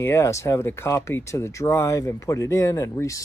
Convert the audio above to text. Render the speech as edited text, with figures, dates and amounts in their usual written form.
Having to copy to the drive and put it in and restart.